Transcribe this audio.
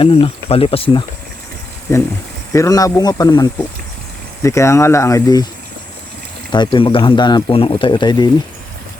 Ano na, palipas na. Yan oh. Pero nabunga pa naman po. Di kaya nga lang ay di tayo po maghahanda na po ng utay-utay din eh.